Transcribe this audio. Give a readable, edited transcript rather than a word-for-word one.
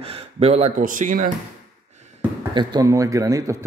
Veo la cocina. Esto no es granito, esto